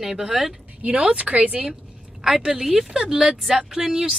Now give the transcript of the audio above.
Neighborhood. You know what's crazy? I believe that Led Zeppelin used